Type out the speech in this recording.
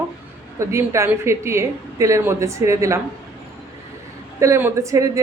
তো ডিমটা আমি ফেটিয়ে তেলের মধ্যে ছেড়ে দিলাম। তেলের মধ্যে ছেড়ে দিয়ে।